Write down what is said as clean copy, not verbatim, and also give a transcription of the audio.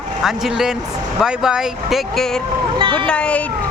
And childrens, bye bye, take care, good night.